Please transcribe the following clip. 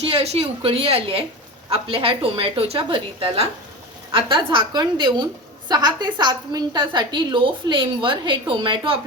अशी उकळी आली आहे आपल्या ह्या टोमॅटोच्या भरिताला. आता झाकण देऊन 6 ते 7 मिनिटासाठी लो फ्लेमवर हे टोमॅटो.